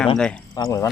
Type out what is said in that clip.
ามเลย วางไว้ก่อน